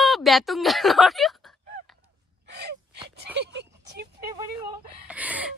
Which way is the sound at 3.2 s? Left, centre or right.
Right.